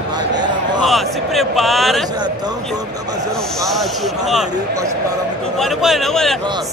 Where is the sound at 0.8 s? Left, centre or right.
Centre.